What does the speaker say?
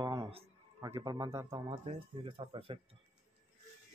Vamos, aquí para plantar tomates tiene que estar perfecto.